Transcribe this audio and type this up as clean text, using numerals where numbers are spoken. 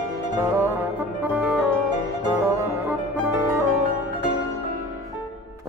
(no speech)